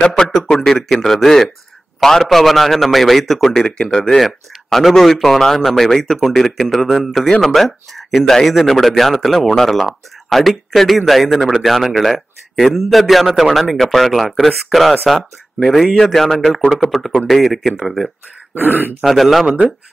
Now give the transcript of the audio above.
விடப்பட்டு கொண்டிருக்கின்றது, பார்ப்பவனாக நம்மை வைத்துக் கொண்டிருக்கின்றது, அனுபவிப்பவனாக நம்மை வைத்துக் கொண்டிருக்கின்றதுன்றதையும் நம்ம இந்த 5 நிமிட தியானத்துல உணரலாம். அடிக்கடி இந்த 5 நிமிட தியானங்களை, எந்த தியானத்தை வேணா நீங்க பழகலாம். கிறிஸ் கிராஸா நிறைய தியானங்கள் கொடுக்கப்பட்டு கொண்டே இருக்கின்றது. அதெல்லாம் வந்து